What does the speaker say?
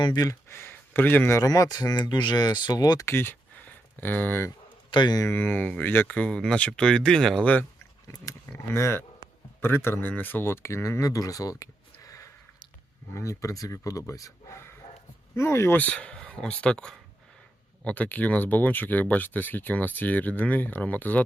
Автомобіль. Приємний аромат, не дуже солодкий. Та й, ну, як начебто і диня, але не приторний, не солодкий, не дуже солодкий. Мені, в принципі, подобається. Ну і ось так. Отакий у нас балончик, як бачите, скільки у нас цієї рідини, ароматизатора.